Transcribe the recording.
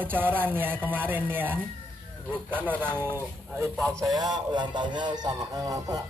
Bocoran ya kemarin ya. Bukan, orang ipar saya ulang tahunnya sama apa.